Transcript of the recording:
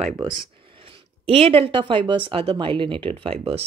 Fibers. A delta fibers are the myelinated fibers.